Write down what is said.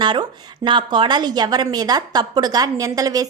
నా కోడలు ఎవరి మీద తప్పుడుగా నిందలు వేసి.